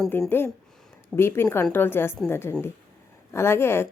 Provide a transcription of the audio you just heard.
తింటే బీపీని కంట్రోల్ చేస్తుందటండి. అలాగే.